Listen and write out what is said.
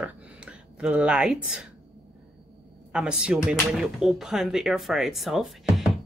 The light, I'm assuming when you open the air fryer itself,